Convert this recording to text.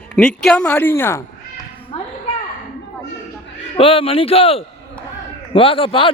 நிற்காம அடிங்க. ஓ மணிக்கோ வாங்க. பாட்டு.